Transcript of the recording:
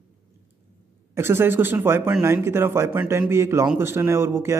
exercise question 5.9 की तरह 5.10 भी एक लॉन्ग क्वेश्चन है और वो क्या